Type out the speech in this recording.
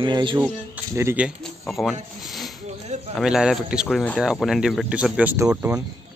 আমি আহিছোঁ দেৰিকৈ অকণমান। আমি লাহে লাহে প্ৰেক্টিছ কৰিম এতিয়া। অপনেণ্ট টীম প্ৰেক্টিছত ব্যস্ত বৰ্তমান।